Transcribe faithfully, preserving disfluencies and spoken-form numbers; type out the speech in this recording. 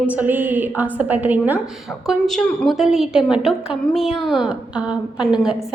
சொல்லி ஆசைப்படுறீங்கன்னா கொஞ்சம் முதலீட்டை மட்டும் கம்மியாக பண்ணுங்கள்.